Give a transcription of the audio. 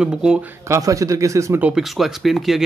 Book को काफ़ी अच्छे तरीके से इसमें टॉपिक्स को एक्सप्लेन किया गया।